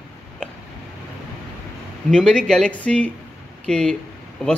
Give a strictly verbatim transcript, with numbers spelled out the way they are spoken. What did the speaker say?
Numeric Galaxy के।